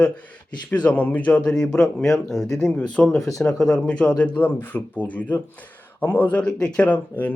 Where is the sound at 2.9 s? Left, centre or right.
Centre.